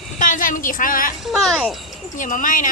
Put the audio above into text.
ตาลใจมันกี่ครั้งแล้ว ไม่ อย่ามาไหม้นะ